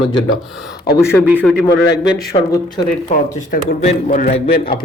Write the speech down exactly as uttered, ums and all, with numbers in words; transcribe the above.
জন্য। অবশ্যই বিষয়টি মনে রাখবেন, সর্বোচ্চ রেট পাওয়ার চেষ্টা করবেন। মনে রাখবেন।